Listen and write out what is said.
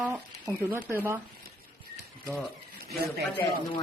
ผงชูรสเซอบ่ ก็ ปลาแดกนัว